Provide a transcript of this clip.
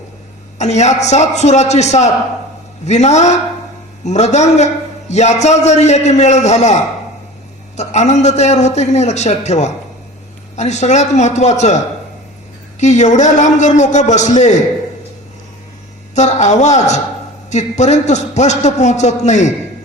आणि ह्या सात सुराची साथ, विना मृदंग याचा जरी एक मेळ झाला तर आनंद तयार होते की नाही, लक्षात ठेवा. आणि सगळ्यात महत्त्वाचं की एवढ्या लांब जर लोक बसले तर आवाज तिथपर्यंत स्पष्ट पोहोचत नाही.